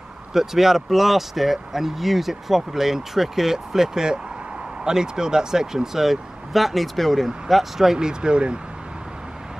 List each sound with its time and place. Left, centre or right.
0.3 s speech: centre; by 8.5 s right